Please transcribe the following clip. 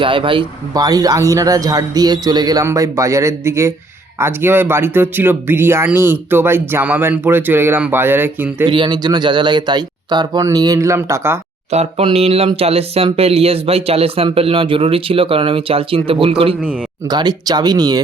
যায় ভাই। বাড়ির আঙিনাটা ঝাড় দিয়ে চলে গেলাম ভাই বাজারের দিকে। আজকে ভাই বাড়িতে হচ্ছিল বিরিয়ানি, তো ভাই জামা প্যান্ট পরে চলে গেলাম বাজারে কিনতে, বিরিয়ানির জন্য যা যা লাগে তাই। তারপর নিয়ে নিলাম টাকা, তারপর নিয়ে নিলাম চালের স্যাম্পেল। ইয়েস ভাই, চালের স্যাম্পেল নেওয়া জরুরি ছিল, কারণ আমি চাল চিনতে ভুল করি। নিয়ে গাড়ির চাবি নিয়ে।